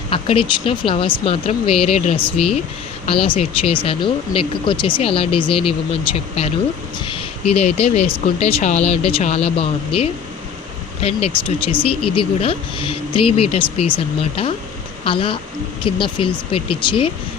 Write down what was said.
అక్కడ ఇచ్చిన ఫ్లవర్స్ మాత్రం వేరే డ్రెస్వి అలా సెట్ చేశాను. నెక్కి వచ్చేసి అలా డిజైన్ ఇవ్వమని చెప్పాను. ఇదైతే వేసుకుంటే చాలా అంటే చాలా బాగుంది. అండ్ నెక్స్ట్ వచ్చేసి ఇది కూడా 3 మీటర్స్ పీస్ అనమాట. అలా కింద ఫిల్స్ పెట్టించి.